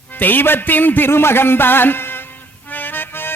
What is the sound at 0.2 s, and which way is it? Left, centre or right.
Music, left.